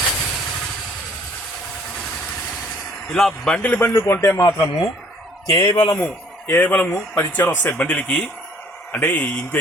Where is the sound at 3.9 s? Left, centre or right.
Left.